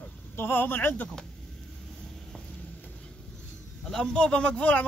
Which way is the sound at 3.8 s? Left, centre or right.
Centre.